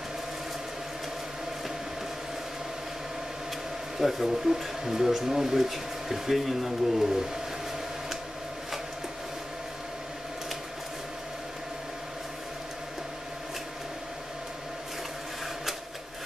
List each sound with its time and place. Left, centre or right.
4.0 s speech: centre